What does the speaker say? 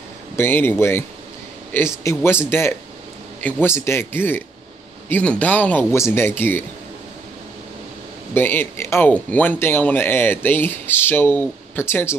But anyway, it wasn't that good. Even the dialogue wasn't that good. But one thing I want to add, they showed potential.